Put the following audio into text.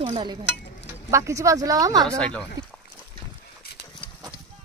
तोंड आले बाहेर. बाकीची बाजूला मागं. साईडला.